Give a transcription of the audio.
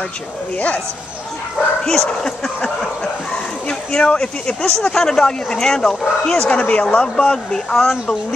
Aren't you? Yes. He's, you know, if this is the kind of dog you can handle, he is going to be a love bug beyond belief.